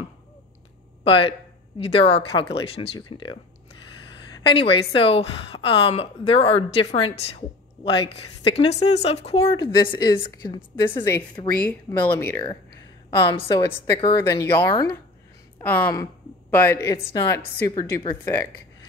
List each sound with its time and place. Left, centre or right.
1.0 s a woman's voice: left
11.4 s a woman's voice: centre
13.2 s a woman's voice: left